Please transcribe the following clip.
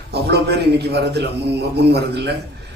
அவ்வளோ பேர் இன்னைக்கு வரதில்லை, முன் வரதில்லை.